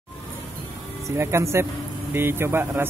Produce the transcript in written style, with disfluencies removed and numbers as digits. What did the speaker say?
Silakan Chef dicoba.